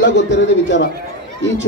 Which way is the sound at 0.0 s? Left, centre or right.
Left.